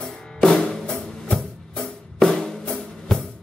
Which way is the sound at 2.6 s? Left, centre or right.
Left.